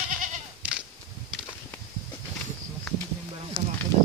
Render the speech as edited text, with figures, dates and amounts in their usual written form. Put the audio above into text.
Christmas na barang sama aku.